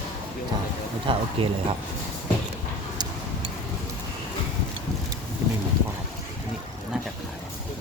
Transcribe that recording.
ใช่รสชาติโอเคเลยครับ จะมีหมูกรอบอันนี้น่าจะขาย